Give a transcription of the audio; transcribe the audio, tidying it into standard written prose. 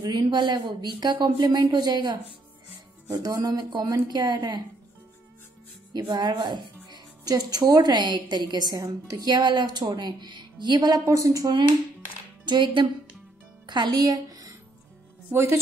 Green वाला है वो बी का कॉम्प्लीमेंट हो जाएगा, और दोनों में कॉमन क्या आ रहा है, ये बाहर वाले जो छोड़ रहे हैं एक तरीके से हम, तो ये वाला छोड़ रहे हैं, ये वाला पोर्शन छोड़ रहे हैं जो एकदम खाली है, वही तो।